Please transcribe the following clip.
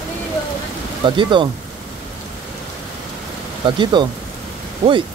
Paquito. Paquito. Uy.